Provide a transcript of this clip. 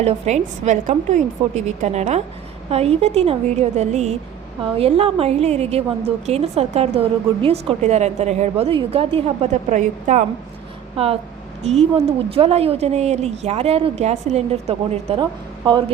Hello friends, welcome to Info TV Kannada. ಇವತ್ತಿನ ವಿಡಿಯೋದಲ್ಲಿ ಎಲ್ಲ ಮಹಿಳೆಯರಿಗೆ ಒಂದು ಕೇಂದ್ರ ಸರ್ಕಾರದವರು ಗುಡ್ ನ್ಯೂಸ್ ಕೊಟ್ಟಿದ್ದಾರೆ ಅಂತಲೇ ಹೇಳ್ಬೋದು. ಯುಗಾದಿ ಹಬ್ಬದ ಪ್ರಯುಕ್ತ ಈ ಒಂದು ಉಜ್ವಲ ಯೋಜನೆಯಲ್ಲಿ ಯಾರ್ಯಾರು ಗ್ಯಾಸ್ ಸಿಲಿಂಡರ್ ತೊಗೊಂಡಿರ್ತಾರೋ ಅವ್ರಿಗೆ.